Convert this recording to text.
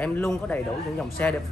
Em luôn có đầy đủ những dòng xe để.